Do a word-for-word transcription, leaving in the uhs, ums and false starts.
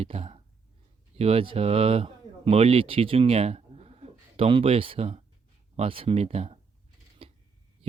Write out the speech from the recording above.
이거 저 멀리 지중해 동부에서 왔습니다.